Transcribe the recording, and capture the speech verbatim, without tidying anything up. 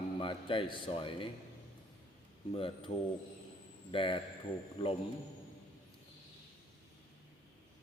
มาใจสอย เมื่อถูกแดดถูกลม